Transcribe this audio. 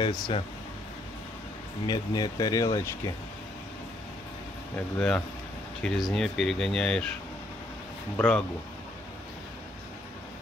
Медные тарелочки, когда через нее перегоняешь брагу.